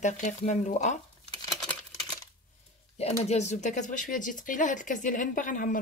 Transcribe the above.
دقيق مملوءة، لأن ديال الزبدة كتبغي شوية تجي ثقيلة. هاد الكاس ديال العنبه غنعمر.